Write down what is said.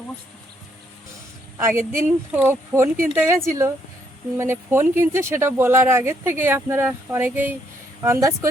আগের দিন ও ফোন কিনতে গেছিল, মানে ফোন কিনছে সেটা বলার আগের থেকেই আপনারা অনেকেই আন্দাজ।